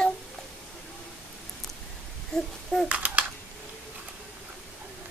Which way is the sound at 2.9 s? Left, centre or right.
Centre.